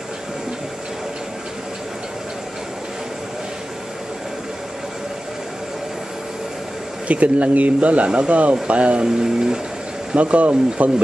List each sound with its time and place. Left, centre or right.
7.1 s speech: right
9.0 s speech: centre
10.1 s speech: right